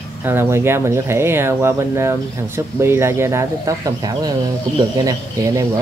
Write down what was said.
Hoặc là ngoài ra mình có thể qua bên thằng Shopee, Lazada, TikTok tham khảo cũng được nha anh em. Thì anh em gõ.